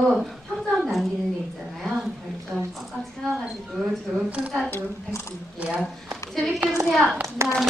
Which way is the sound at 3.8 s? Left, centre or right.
Centre.